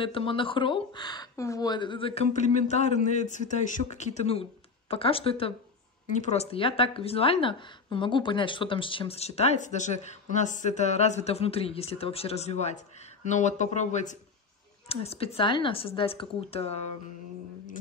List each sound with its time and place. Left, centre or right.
0.0 s speech: centre